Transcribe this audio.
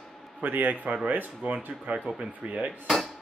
For the egg fried rice, we're going to crack open 3 eggs.